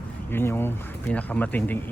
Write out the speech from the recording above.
Yun yung pinakamatinding.